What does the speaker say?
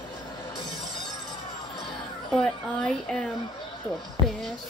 But I am the best.